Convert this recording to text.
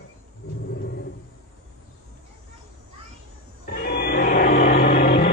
(no speech)